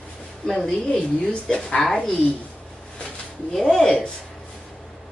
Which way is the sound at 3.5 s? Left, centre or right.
Centre.